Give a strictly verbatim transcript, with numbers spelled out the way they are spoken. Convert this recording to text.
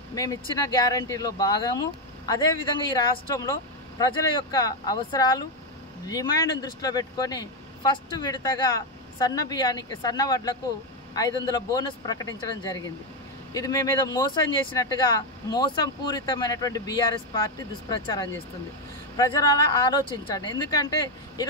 మేము ఇచ్చిన గ్యారంటీలో భాగము. అదేవిధంగా ఈ రాష్ట్రంలో ప్రజల యొక్క అవసరాలు, డిమాండ్ను దృష్టిలో పెట్టుకొని ఫస్ట్ విడతగా సన్న బియ్యానికి, సన్న వడ్లకు ఐదు వందల బోనస్ ప్రకటించడం జరిగింది. ఇది మేమేదో మోసం చేసినట్టుగా మోసం పూరితమైనటువంటి బీఆర్ఎస్ పార్టీ దుష్ప్రచారం చేస్తుంది. ప్రజలు అలా ఆలోచించండి. ఎందుకంటే.